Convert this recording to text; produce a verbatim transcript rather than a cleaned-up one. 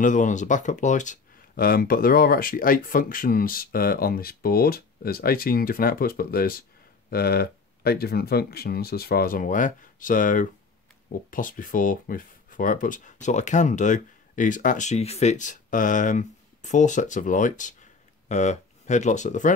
Another one as a backup light. Um, but there are actually eight functions uh, on this board. There's eighteen different outputs, but there's uh, eight different functions as far as I'm aware. So, or possibly four with four outputs. So what I can do is actually fit um, four sets of lights, uh, headlights at the front,